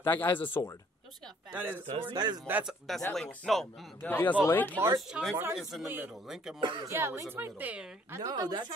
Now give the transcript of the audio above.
That guy has a sword. That's Link. No. He has Link? Link is in the middle. Link and Mario is always in the middle. Right there. No, that's